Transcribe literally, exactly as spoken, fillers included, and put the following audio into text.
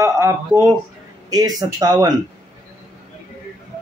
आपको ए सत्तावन।